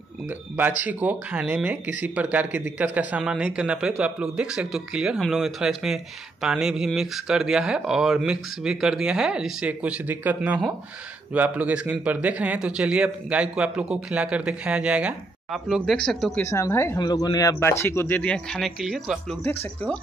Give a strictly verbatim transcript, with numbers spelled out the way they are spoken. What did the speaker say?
बाछी को खाने में किसी प्रकार की दिक्कत का सामना नहीं करना पड़े। तो आप लोग देख सकते हो क्लियर, हम लोगों ने थोड़ा इसमें पानी भी मिक्स कर दिया है और मिक्स भी कर दिया है, जिससे कुछ दिक्कत ना हो, जो आप लोग स्क्रीन पर देख रहे हैं। तो चलिए अब गाय को आप लोग को खिला कर दिखाया जाएगा। आप लोग देख सकते हो किसान भाई, हम लोगों ने अब बाछी को दे दिया है खाने के लिए। तो आप लोग देख सकते हो।